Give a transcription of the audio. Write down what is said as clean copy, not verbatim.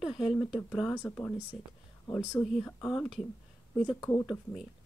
A helmet of brass upon his head. Also he armed him with a coat of mail.